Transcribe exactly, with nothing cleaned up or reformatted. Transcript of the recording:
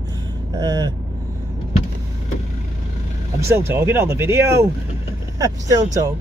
Uh, I'm still talking on the video. I'm still talking.